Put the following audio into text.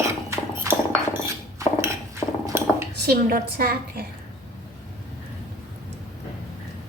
ชิมรสชาติค่ะ